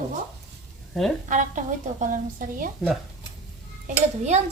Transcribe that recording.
হ্যাঁ, আর একটা হয়তো কালার মশারিয়া। না, এগুলো ধুয়ে।